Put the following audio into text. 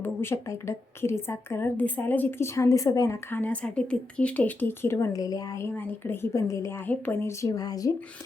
बघू शकता इकडं खिरीचा कलर दिसायला जितकी छान दिसत आहे ना, खाण्यासाठी तितकीच टेस्टी खीर बनलेली आहे. आणि इकडे ही बनलेली आहे पनीरची भाजी.